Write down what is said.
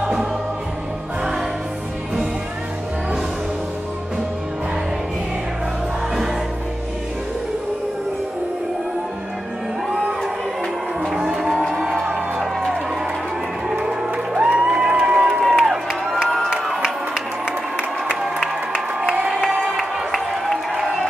And you finally see the truth that a hero lies in you.